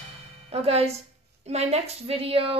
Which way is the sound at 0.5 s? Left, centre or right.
Centre.